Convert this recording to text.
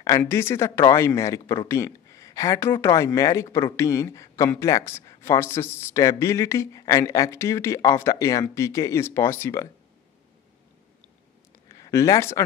And this is the trimeric protein. Heterotrimeric protein complex for stability and activity of the AMPK is possible. Let's